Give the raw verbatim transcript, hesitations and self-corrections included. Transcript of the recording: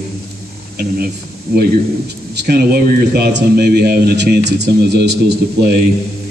I don't know if what your just kind of what were your thoughts on maybe having a chance at some of those other schools to play?